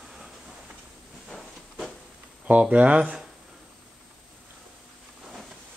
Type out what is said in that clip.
Hall bath.